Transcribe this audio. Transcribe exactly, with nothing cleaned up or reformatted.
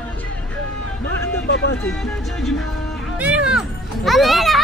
ما عندهم باباتي. منهم.